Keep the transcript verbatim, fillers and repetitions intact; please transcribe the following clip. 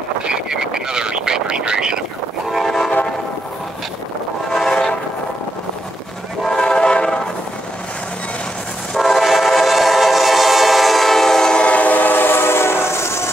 They just gave me another speed restriction if you're.